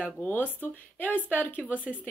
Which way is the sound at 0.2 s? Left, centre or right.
Left.